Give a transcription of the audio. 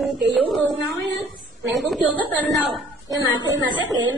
Chị Vũ Hương nói á, mẹ cũng chưa có tin đâu, nhưng mà khi mà xét nghiệm.